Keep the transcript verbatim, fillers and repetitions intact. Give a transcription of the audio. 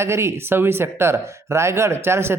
रत्नागिरी सव्वीस हेक्टर, रायगड चारशे.